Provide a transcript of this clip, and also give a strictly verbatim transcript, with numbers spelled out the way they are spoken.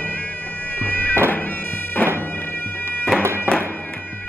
(no speech)